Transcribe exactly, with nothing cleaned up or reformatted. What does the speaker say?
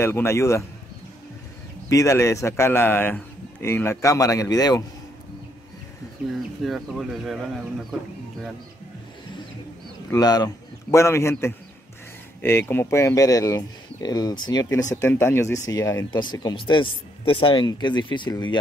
Alguna ayuda. Pídales acá en la, en la cámara, en el video. Sí, sí, a favor le regalan alguna cosa, un regalo. Claro. Bueno, mi gente, eh, como pueden ver, el, el señor tiene setenta años, dice ya. Entonces, como ustedes, ustedes saben que es difícil ya.